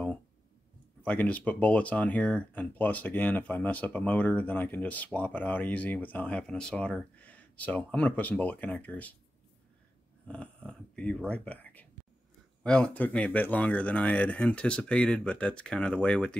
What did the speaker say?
If I can just put bullets on here, and plus again, if I mess up a motor, then I can just swap it out easy without having to solder. So I'm going to put some bullet connectors. Be right back. Well, it took me a bit longer than I had anticipated, but that's kind of the way with